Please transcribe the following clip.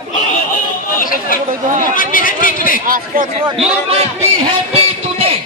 You must be happy today. You must be happy today.